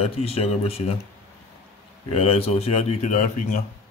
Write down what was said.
Teeth she a go brush, yuh know. Realize how she a do it with her finger.